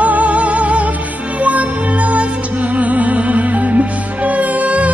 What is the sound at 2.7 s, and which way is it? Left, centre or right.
Music, right.